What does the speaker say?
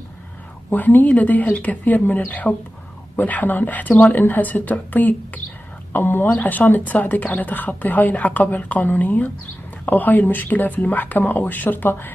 وهني لديها الكثير من الحب والحنان. احتمال إنها ستعطيك أموال عشان تساعدك على تخطي هاي العقبة القانونية أو هاي المشكلة في المحكمة أو الشرطة.